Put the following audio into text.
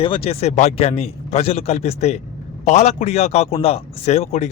సేవ చేసే భాగ్యాన్ని ప్రజలు కల్పిస్తే పాలకుడిగా కాకుండా సేవకుడిగా.